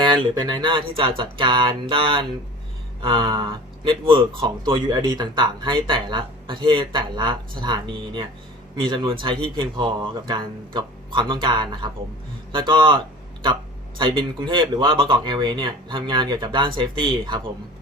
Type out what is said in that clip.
นหรือเป็นนายหน้าที่จะจัดการด้าน network ของตัว ULD ต่างๆ ให้แต่ละประเทศแต่ละสถานีเนี่ยมีจำนวนใช้ที่เพียงพอกับความต้องการนะครับผม แล้วก็กับสายบินกรุงเทพหรือว่าบางกอกแอร์เวย์เนี่ยทำงานเกี่ยวกับด้าน safety ครับผม